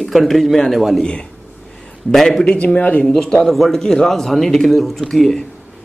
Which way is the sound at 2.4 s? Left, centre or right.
Left.